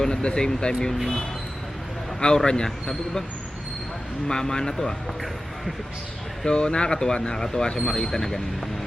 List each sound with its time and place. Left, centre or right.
0.0 s speech: left
2.2 s speech: centre
4.3 s speech: centre
6.4 s speech: left